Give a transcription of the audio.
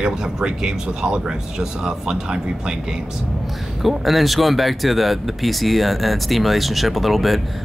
Able to have great games with holograms. It's just a fun time to be playing games. Cool. And then just going back to the PC and Steam relationship a little bit.